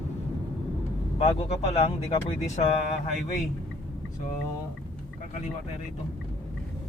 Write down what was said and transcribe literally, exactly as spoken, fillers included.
Bago ka pa lang, di ka pwede sa highway. So, kakaliwa tayo rito.